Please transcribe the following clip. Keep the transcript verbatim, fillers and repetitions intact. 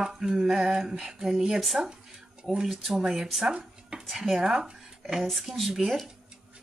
يابسة والثومه يابسة، تحميره، آه، سكينجبير.